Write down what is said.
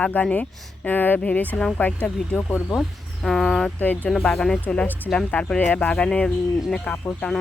বাগানে ভেবেছিলাম কয়েকটা ভিডিও করব, তো এর জন্য বাগানে চলে আসছিলাম। তারপরে বাগানে কাপড় টানা।